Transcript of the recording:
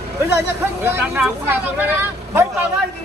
Bây giờ nhá, khênh đằng nào cũng hàng xuống đây. Khênh vào đây.